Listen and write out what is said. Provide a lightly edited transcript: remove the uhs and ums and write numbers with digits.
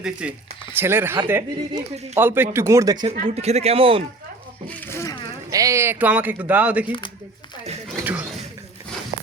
ছেলের হাতে অল্প একটু গুড় দেখছেন, গুড়টি খেতে কেমন? এই একটু আমাকে একটু দাও দেখি একটু।